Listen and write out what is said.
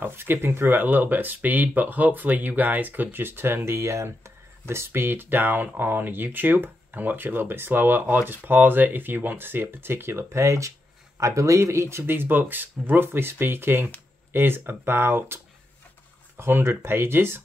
I'm skipping through at a little bit of speed, but hopefully you guys could just turn the speed down on YouTube and watch it a little bit slower, or just pause it if you want to see a particular page. I believe each of these books, roughly speaking, is about 100 pages.